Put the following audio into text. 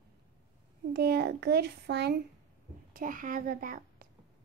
They are good fun to have about.